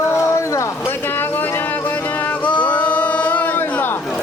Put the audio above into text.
Govinda. Govinda Govinda Govinda.